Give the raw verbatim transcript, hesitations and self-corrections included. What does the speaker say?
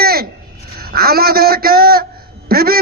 আমাদেরকে বিভিন্ন।